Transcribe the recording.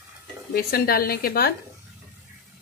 बेसन डालने के बाद।